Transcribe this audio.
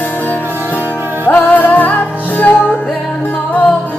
But I'd show them all.